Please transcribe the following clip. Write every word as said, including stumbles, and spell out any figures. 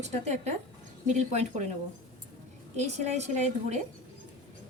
একটা middle point করে নেব। এই সেলাই সেলাই ধরে।